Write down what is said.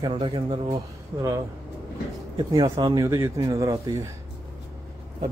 Canada के अंदर वो ज़रा इतनी आसान नहीं होती जितनी नज़र आती है।